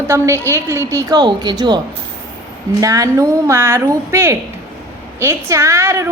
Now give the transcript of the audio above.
તમને એક લીટી કહું કે જુઓ, નાનું મારું પેટ એ ચાર.